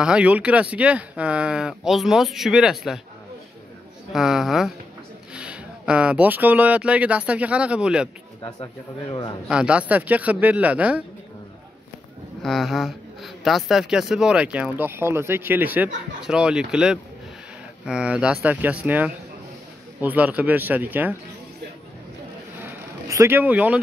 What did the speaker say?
Aha, yo'l kirasiga ozmoz tushib berasizlar. Aha. Boshqa viloyatlarga доставка qanaqa bo'lyapti? Доставка qilib beraveramiz. Ha, доставка qilib beriladi, ha? Aha. Доставка si bor ekan. Xudo xohlasa kelishib, chiroyli qilib, доставка sini ham o'zlari qilib berishadi ekan. Ustaga bu yonida.